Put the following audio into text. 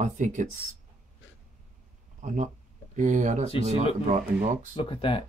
I think it's. I'm not. Yeah, I don't really like the Breitling box. Look at that.